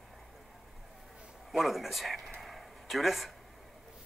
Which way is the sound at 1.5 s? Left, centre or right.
Centre.